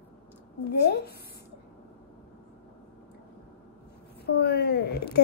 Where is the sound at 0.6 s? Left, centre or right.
Left.